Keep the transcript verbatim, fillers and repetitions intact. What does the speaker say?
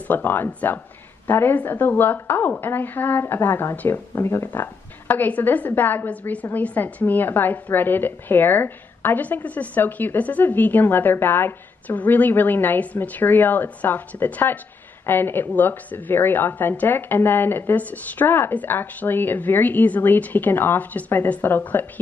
Slip on. So that is the look. Oh, and I had a bag on too. Let me go get that. Okay, so this bag was recently sent to me by Threaded Pair. I just think this is so cute. This is a vegan leather bag. It's a really, really nice material. It's soft to the touch and it looks very authentic. And then this strap is actually very easily taken off just by this little clip here.